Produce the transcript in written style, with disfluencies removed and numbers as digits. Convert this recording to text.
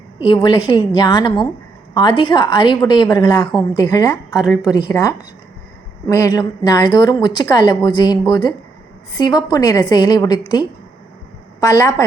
இவ்வுலகில் ஞானமும் அதிக அறிவுடையவர்களாகவும் திகழ அருள் புரிகிறார். மேலும் நாள்தோறும் உச்சிக்கால பூஜையின் போது சிவப்பு நிற சேலை உடுத்தி பலாப்பழ.